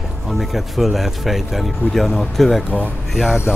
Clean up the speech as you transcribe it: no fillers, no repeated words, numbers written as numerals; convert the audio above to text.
Amiket föl lehet fejteni. Ugyan a kövek a járda.